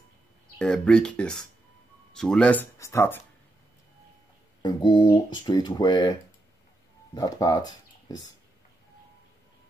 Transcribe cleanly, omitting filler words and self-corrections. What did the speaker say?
break is. So let's start and go straight to where that part is.